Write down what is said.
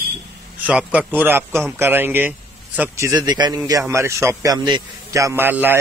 Shop का tour आपको हम कराएंगे, सब चीजें दिखाएंगे हमारे शॉप पे हमने क्या माल लाया।